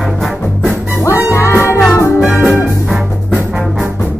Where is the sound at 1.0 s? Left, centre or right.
Left.